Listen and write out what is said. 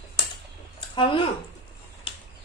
खाऊ न।